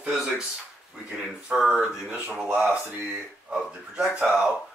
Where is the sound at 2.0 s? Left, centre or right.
Right.